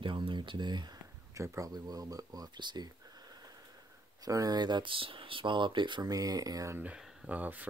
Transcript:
Down there today, which I probably will, but we'll have to see. So anyway, that's a small update for me and for